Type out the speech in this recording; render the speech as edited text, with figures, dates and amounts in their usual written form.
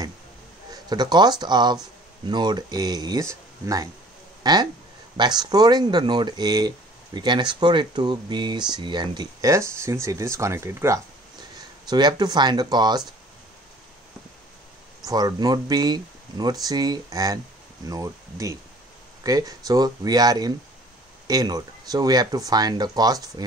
So the cost of node A is 9, and by exploring the node A, we can explore it to B, C and D, yes, since it is connected graph. So we have to find the cost for node B, node C and node D. Okay, so we are in A node, so we have to find the cost.